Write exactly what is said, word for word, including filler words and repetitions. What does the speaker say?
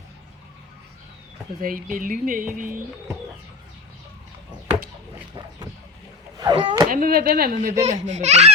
ကိုစဲကြီးပြေလူးနေပြီ။အမမေပေးမယ်မမေပေးမယ်မမေပေးမယ်။